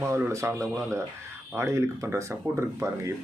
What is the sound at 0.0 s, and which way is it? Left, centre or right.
Speech, right.